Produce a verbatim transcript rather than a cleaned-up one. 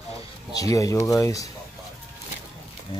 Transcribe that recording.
G I Joe, guys.